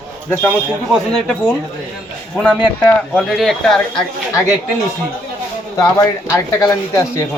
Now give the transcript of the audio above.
Just আমার খুবই পছন্দের একটা ফোন। ফোন আমি একটা অলরেডি একটা আগে একটা নিছি, তো আবার আরেকটা কালার নিতে আসছি এখন।